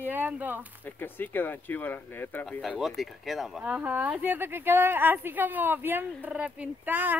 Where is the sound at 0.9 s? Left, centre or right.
Left.